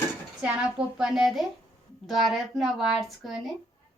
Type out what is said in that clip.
శనగపప్పు అనేది దొరపున వాడ్చుకొని.